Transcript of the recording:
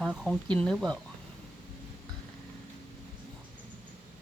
หาของกินหรือเปล่า